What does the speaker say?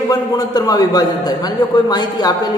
1 ગુણોત્તરમાં વિભાજન થાય. માની લો કોઈ માહિતી આપેલી.